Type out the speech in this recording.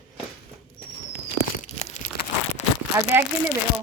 আর bag নেবে ও।